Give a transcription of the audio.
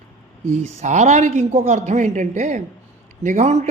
ఈ సారానికి ఇంకొక అర్థం ఏంటంటే, నిఘంటు.